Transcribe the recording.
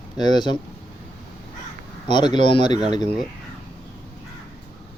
ഏകദേശം 6 കിലോ ഓമായിരിക്കും കാണിക്കുന്നത്.